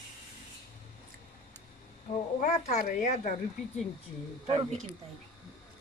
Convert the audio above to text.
Uga thare ya da rupi kin chi. Ho rupi kin tai.